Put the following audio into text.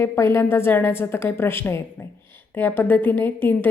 पहिल्यांदा जळण्याचा तर काही प्रश्न येत नाही. तर या पद्धतीने 3 ते